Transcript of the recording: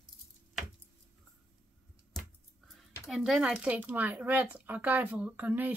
And then I take my red archival carnation.